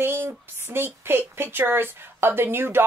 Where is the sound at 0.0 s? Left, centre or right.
Right.